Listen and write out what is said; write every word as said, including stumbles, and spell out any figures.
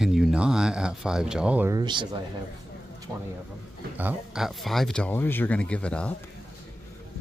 Can you not at five dollars? Because I have twenty of them. Oh, at five dollars you're gonna give it up?